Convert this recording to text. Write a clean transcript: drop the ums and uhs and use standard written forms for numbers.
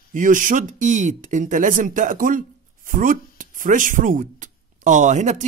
You should eat، انت لازم تاكل fruit، fresh fruit. هنا بتيجي.